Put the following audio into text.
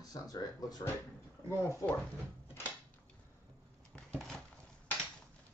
Sounds right. Looks right. I'm going with 4.